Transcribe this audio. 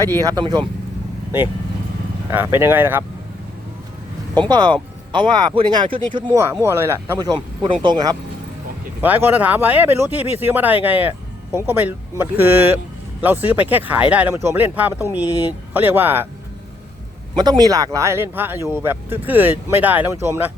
ดีครับท่านผู้ชม นี่ เป็นยังไงนะครับ ผมก็เอาว่าพูดง่ายๆชุดนี้ชุดมั่วมั่วเลยแหละท่านผู้ชมพูดตรงๆนะครับ หลายคนจะถามว่าเอ๊ะไม่รู้ที่พี่ซื้อมาได้ยังไงอะผมก็ไม่มันคือเราซื้อไปแค่ขายได้ท่านผู้ชมเล่นผ้ามันต้องมีเขาเรียกว่า มันต้องมีหลากหลายเล่นพระอยู่แบบทื่อๆไม่ได้ท่านผู้ชมนะ